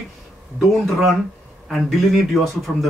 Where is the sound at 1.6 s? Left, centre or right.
Centre.